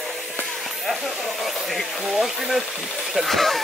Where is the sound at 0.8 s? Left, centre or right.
Centre.